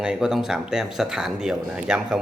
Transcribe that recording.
ไงก็ต้อง3แต้มสถานเดียวนะย้ำคำ